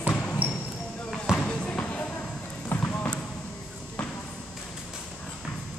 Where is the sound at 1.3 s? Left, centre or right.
Centre.